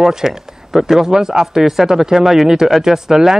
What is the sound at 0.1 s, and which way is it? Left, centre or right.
Speech, centre.